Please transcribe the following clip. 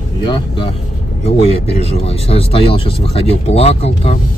Я, да. Ой, я переживаю. Стоял, сейчас выходил, плакал там.